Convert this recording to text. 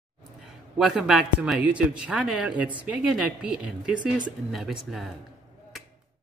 Welcome back to my YouTube channel. It's me again, Neppy, and this is Neppy's Vlog.